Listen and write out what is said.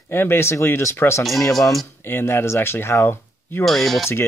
And basically you just press on any of them, and that is actually how you are able to get